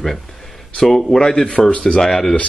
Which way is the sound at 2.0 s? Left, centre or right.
Centre.